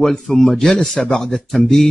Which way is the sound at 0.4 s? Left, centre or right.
Centre.